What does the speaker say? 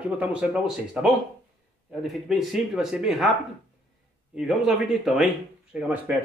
Aqui eu vou estar mostrando para vocês, tá bom? É um defeito bem simples, vai ser bem rápido. E vamos ao vídeo então, hein? Chegar mais perto.